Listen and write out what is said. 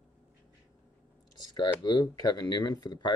Sky blue, Kevin Newman for the Pirates.